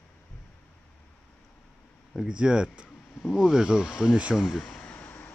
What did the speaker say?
A gdzie to? No mówię, że to nie siądzie.